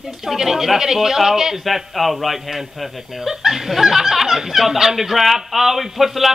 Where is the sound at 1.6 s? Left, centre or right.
Centre.